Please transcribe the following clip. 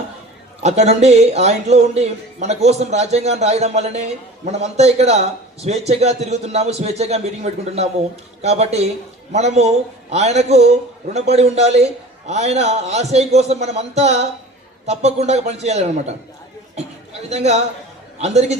అక్కడ నుండి ఆ ఇంట్లో ఉండి మన కోసం రాజ్యాంగాన్ని రాయడం వల్లనే మనమంతా ఇక్కడ స్వేచ్ఛగా తిరుగుతున్నాము, స్వేచ్ఛగా మీటింగ్ పెట్టుకుంటున్నాము. కాబట్టి మనము ఆయనకు రుణపడి ఉండాలి. ఆయన ఆశయం కోసం మనమంతా తప్పకుండా పనిచేయాలన్నమాట. ఆ విధంగా అందరికీ.